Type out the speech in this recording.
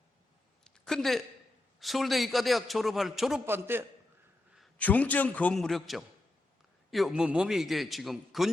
근데 서울대 의과대학 졸업할 졸업반 때 중증 근무력증, 뭐 몸이 이게 지금